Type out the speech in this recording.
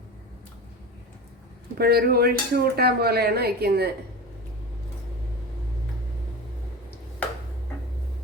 ഇപ്പോഴൊരു ഒഴിച്ചു കൂട്ടാൻ പോലെയാണ് വയ്ക്കുന്നത്.